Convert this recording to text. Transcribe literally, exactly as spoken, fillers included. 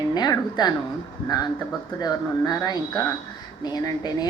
అడుగుతాను, నా అంత భక్తుడు ఎవరిని ఉన్నారా ఇంకా? నేనంటేనే.